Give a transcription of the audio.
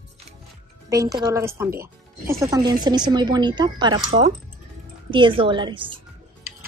20 dólares también. Esta también se me hizo muy bonita para fall, 10 dólares.